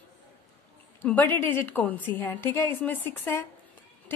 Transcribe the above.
बड़ी डिजिट कौन सी है, ठीक है, इसमें 6 है।